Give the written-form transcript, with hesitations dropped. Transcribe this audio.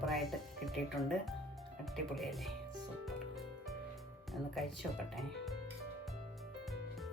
സൂപ്പറായിട്ട് കിട്ടിയിട്ടുണ്ട്. അടിപൊളിയല്ലേ? സൂപ്പർ. ഒന്ന് കഴിച്ചു നോക്കട്ടെ.